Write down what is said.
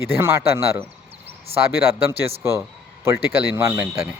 ఇదే మాట అన్నారు, సాబీర్ అర్థం చేసుకో, పొలిటికల్ ఇన్వాల్వ్మెంట్ అని.